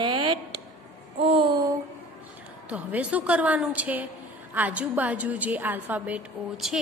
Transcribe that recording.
O. તો હવે શું કરવાનું છે? આજુબાજુ જે આલ્ફાબેટ ઓ છે.